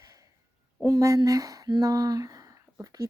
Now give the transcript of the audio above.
У мене на